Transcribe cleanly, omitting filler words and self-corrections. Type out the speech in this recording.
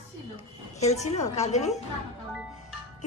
খেলছিল, কাঁদেনি?